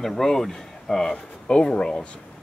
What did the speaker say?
The road overalls.